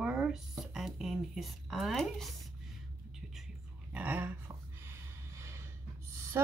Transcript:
And in his eyes. 1, 2, 3, 4. Yeah, 4. So.